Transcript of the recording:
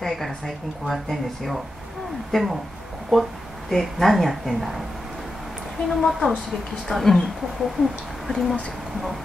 痛いから最近こうやってんですよ。でもここって何やってんだろう。首の股を刺激したい。ここ、ありますよ。この。